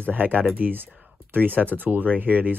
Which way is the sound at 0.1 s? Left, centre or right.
Right.